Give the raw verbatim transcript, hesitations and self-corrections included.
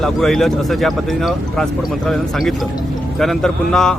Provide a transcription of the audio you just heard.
लागू राहीलच असं ज्या पद्धतीनं ट्रान्सपोर्ट मंत्रालयानं सांगितलं, त्यानंतर पुन्हा.